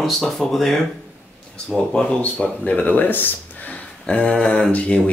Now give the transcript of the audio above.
Stuff over there, small bottles, but nevertheless. And here we